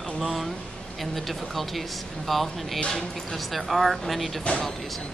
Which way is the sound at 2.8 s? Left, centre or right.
Centre.